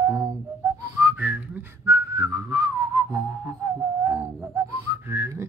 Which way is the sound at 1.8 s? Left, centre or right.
Right.